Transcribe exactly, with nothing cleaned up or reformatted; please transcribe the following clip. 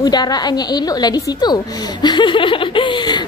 Udaraan yang elok lah di situ.